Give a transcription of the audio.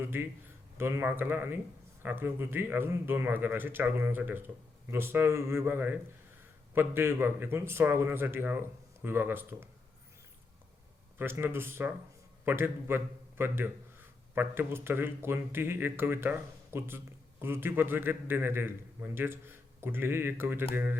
कृती 2 मार्काला आणि आकलन कृती अजून 2 मार्काला, असे 4 गुणांसाठी असतो. दुसरा विभाग आहे पद्य विभाग. एकूण 16 गुणांसाठी हा विभाग असतो. प्रश्न दुसरा, पठित पद्य. पाठ्यपुस्तकातील कोणतीही एक कविता कृतीपत्रिकेत देण्यात येईल. म्हणजेच कुठलीही एक कविता देण्यात.